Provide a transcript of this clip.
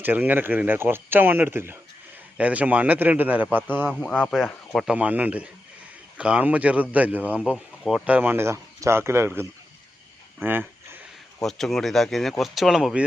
ചെറുങ്ങനെ കീറിണ്ട്. കുറച്ച മണ്ണെടുത്തില്ല. ഏകദേശം മണ്ണ് എത്രയുണ്ട് നേരെ 10-40 കൊട്ട മണ്ണുണ്ട്. കാണുമ്പോൾ ചെറുതല്ലേ, ആകുമ്പോൾ കോട്ട മണ്ണിതാ ചാക്കിലാണ് എടുക്കുന്നത്. കുറച്ചും കൂടി ഇതാക്കി കഴിഞ്ഞാൽ കുറച്ച് വെള്ളം പോകും.